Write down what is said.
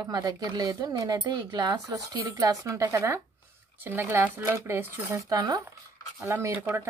మా దగ్గర లేదు. నేనైతే ఈ గ్లాసులో, స్టీల్ గ్లాసులు ఉంటాయి కదా, చిన్న గ్లాసుల్లో ఇప్పుడు వేసి చూపిస్తాను. అలా మీరు కూడా.